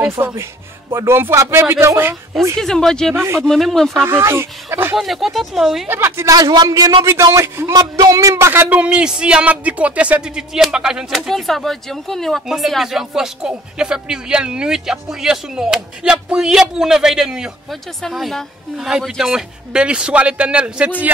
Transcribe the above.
M frape. Bon, m frape, pitan, wi. Eskize m, Bondye, e pa fòt mwen, menm mwen m frape tou. Ou konnen kontantman, wi. E pa ti lajwa m gen non, pitan, wi. M ap dòmi, m pa ka dòmi isi a, m ap di kote Sè Titit ye, m pa ka jwenn Sè Titit. M konn sa, Bondye, m konnen w ap panse avè m. Moun legliz yo ap bòs kò w, yo fè pliryèl nwit, y ap priye sou non w. Y ap priye pou ou nan vèy de nwi yo. Bondye, sèl m la. M la, Ay, pitan, wi. Beni swa Letènèl. Se ti.